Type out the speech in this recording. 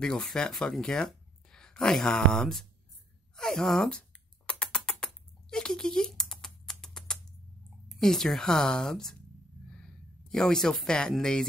Big old fat fucking cat. Hi, Hobbs. Hi, Hobbs. Mr. Hobbs. You're always so fat and lazy.